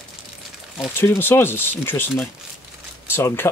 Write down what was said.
of two different sizes, interestingly. So I can cut